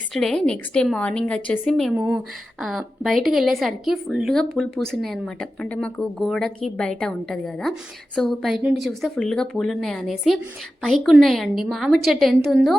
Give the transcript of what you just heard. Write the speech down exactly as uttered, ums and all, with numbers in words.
Next day next day morning వచ్చేసి మేము బయటకు వెళ్ళేసరికి ఫుల్గా పూలు పూసున్నాయి అనమాట. అంటే మాకు గోడకి బయట ఉంటుంది కదా, సో బయట నుండి చూస్తే ఫుల్గా పూలు ఉన్నాయి అనేసి పైకి ఉన్నాయండి. మామిడి చెట్టు ఎంత ఉందో.